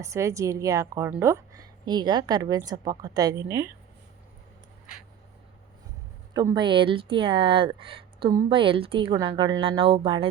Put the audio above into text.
ಸಾಸಿವೆ, ಜೀರಿಗೆ ಹಾಕ್ಕೊಂಡು ಈಗ ಕರ್ಬೇವಿನ ಸೊಪ್ಪು ಹಾಕ್ಕೊತಾ ಇದ್ದೀನಿ. ತುಂಬ ಹೆಲ್ತಿ ಗುಣಗಳನ್ನ ನಾವು ಬಾಳೆ.